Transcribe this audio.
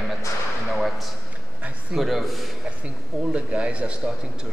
It, you know what, could have. I think all the guys are starting to